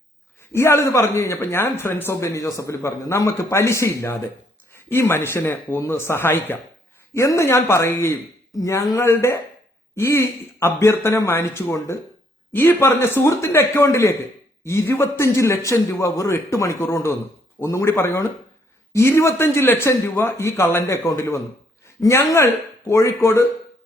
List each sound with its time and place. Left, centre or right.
0.5 s a man's voice: left
2.2 s a man's voice: left
8.5 s a man's voice: left
9.0 s a man's voice: left